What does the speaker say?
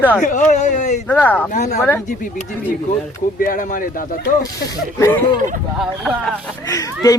দল। দাদা, আপনি না না, বলেন। বিজেপি, বিজেপি খুব খুব বেড়া মারে দাদা তো। ও বাবা। এই।